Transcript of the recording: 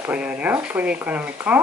Πολύ ωραίο, πολύ οικονομικό.